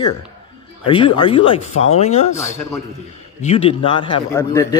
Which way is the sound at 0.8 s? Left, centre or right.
Centre.